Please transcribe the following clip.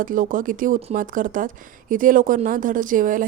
लोक किती उत्मात करतात. इथे लोकांना धड जेवायला.